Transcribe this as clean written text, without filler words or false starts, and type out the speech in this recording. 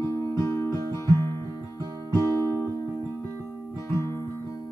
(no speech)